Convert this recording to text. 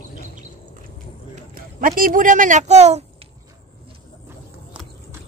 Matibo naman ako.